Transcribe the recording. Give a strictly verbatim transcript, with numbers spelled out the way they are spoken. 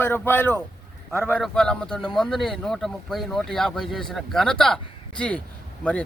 రూపాయలు అరవై రూపాయలు అమ్ముతున్న మందుని నూట ముప్పై నూట యాభై చేసిన ఘనత ఇచ్చి మరి.